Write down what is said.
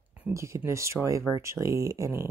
You can destroy virtually any